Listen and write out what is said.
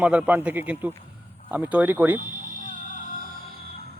Mother plant থেকে কিন্তু আমি তৈরি করি।